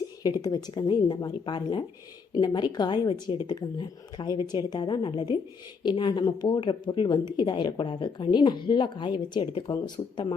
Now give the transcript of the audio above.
எடுத்து வச்சுக்கோங்க. இந்த மாதிரி பாருங்கள், இந்த மாதிரி காய வச்சு எடுத்துக்கோங்க. காய வச்சு எடுத்தால் தான் நல்லது. ஏன்னா நம்ம போடுற பொருள் வந்து இதாகிடக்கூடாது. அதுக்காண்டி நல்லா காய வச்சு எடுத்துக்கோங்க. சுத்தமாக.